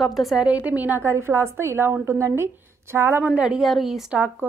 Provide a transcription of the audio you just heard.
Of the sari అయితే మీనాకారి ఫ్లాస్తో ఇలా ఉంటుందండి. చాలామంది అడిగారు ఈ స్టాక్.